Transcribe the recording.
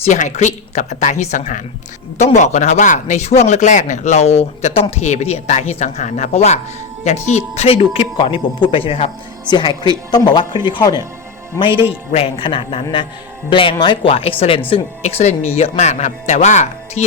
เสียหาย cri กับอัตราฮิตสังหาร ต้องบอกก่อนนะครับว่าในช่วงแรกๆเนี่ยเราจะต้องเทไปที่อัตราฮิตสังหารนะเพราะว่าอย่างที่ถ้าได้ดูคลิปก่อนที่ผมพูดไปใช่ไหมครับเสียหาย cri ต้องบอกว่า critical เนี่ยไม่ได้แรงขนาดนั้นนะแรงน้อยกว่า Excellent ซึ่ง Excellent มีเยอะมากนะครับ แต่ว่าที่